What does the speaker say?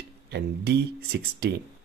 and D 16.